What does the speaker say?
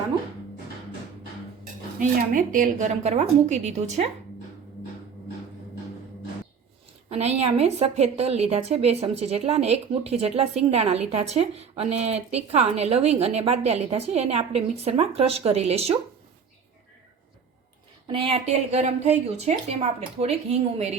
અહીંયા મેં તેલ ગરમ કરવા મૂકી દીધું છે અને અહીંયા મેં સફેદ તલ લીધા છે 2 ચમચી જેટલા અને એક મુઠ્ઠી જેટલા સિંગદાણા લીધા છે અને તીખા અને લવિંગ અને બાદિયા લીધા છે. એને આપણે મિક્સરમાં ક્રશ કરી લઈશું. અને અહીંયા તેલ ગરમ થઈ ગયું છે, તેમાં આપણે થોડીક હિંગ ઉમેરી.